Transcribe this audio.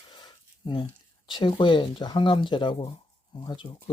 네, 최고의 이제 항암제라고 하죠.